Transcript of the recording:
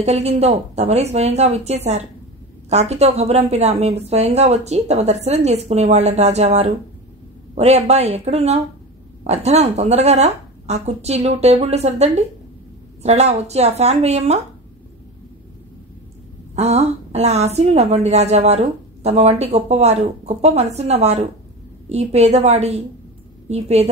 కలిగిందో తమరే స్వయంగా విచ్చేశారు. కాకితో కబురంపినా మేము స్వయంగా వచ్చి తమ దర్శనం చేసుకునేవాళ్ళం రాజావారు. ఒరే అబ్బాయి, ఎక్కడున్నావు? వర్ధనం, తొందరగా రా. ఆ కుర్చీలు టేబుళ్ళు సర్దండి. సరళ, వచ్చి ఆ ఫ్యాన్ వేయమ్మా. అలా ఆసీనులు అవ్వండి రాజావారు. తమ వంటి గొప్పవారు, గొప్ప మనసున్నవారు ఈ పేదవాడి.